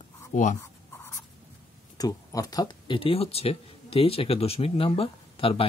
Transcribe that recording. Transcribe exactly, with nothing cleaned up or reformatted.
One two, অর্থাৎ এটি হচ্ছে তেইশ একটা দশমিক নাম্বার, তার।